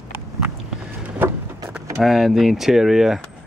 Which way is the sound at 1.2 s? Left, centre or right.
Right.